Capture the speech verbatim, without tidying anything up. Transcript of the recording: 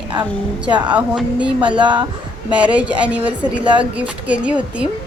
आमच्या आहोंनी मला marriage ॲनिव्हर्सरीला gift केली होती.